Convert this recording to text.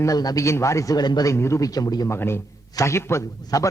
நபியின் வாரிசுகள் என்பதை நிரூபிக்க முடியும் மகனே. சகிப்பது சபர்.